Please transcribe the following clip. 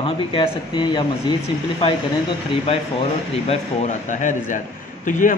भी कह सकते हैं, या मज़ीद सिंप्लीफाई करें तो 3/4 और 3/4 आता है रिजल्ट। तो ये।